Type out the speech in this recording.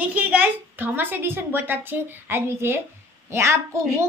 देखिए guys, Thomas Edison बहुत अच्छे आदमी थे। ये आपको वो।